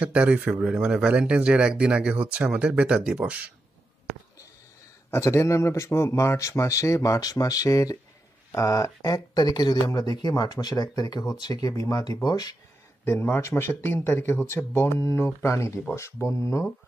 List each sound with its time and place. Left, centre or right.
0.0 s a man's voice: right
5.1 s a man's voice: left
5.9 s speech: left
8.5 s speech: left
13.0 s a man's voice: left